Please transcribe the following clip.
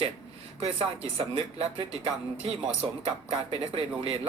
7 เพื่อสร้างจิตสำนึกและพฤติกรรมที่เหมาะสมกับการเป็นนักเรียนโรงเรียน